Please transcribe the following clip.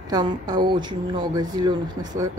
Там очень много зеленых